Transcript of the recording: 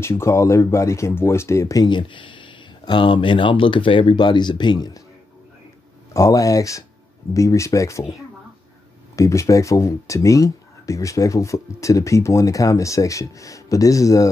You call, everybody can voice their opinion. And I'm looking for everybody's opinion. All I ask, be respectful. Be respectful to me. Be respectful to the people in the comment section. But this is a